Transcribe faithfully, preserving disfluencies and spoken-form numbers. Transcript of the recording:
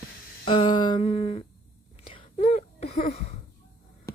Ем, ну.